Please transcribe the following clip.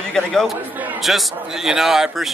You gotta go? Just, you know, I appreciate.